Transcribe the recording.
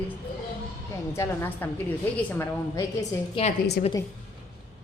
ક્યાંય નહીં, ચાલો નાસ્તામાં કીડીઓ થઈ ગઈ છે. મારા ઓમ ભાઈ કે છે ક્યાં થઈ છે બધે.